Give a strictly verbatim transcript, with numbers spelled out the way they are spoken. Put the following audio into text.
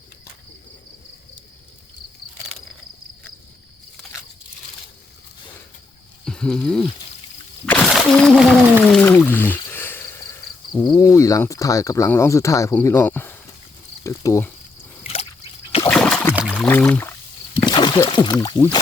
อื้อหือ โอ้ย โอ้ยหลังสุดท้ายกับหลังรองสุดท้ายผมพี่น้อง เจ้าตัว หนึ่ง แค่โอ้โห